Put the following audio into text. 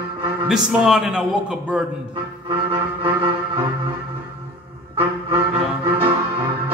This morning I woke up burdened. You know.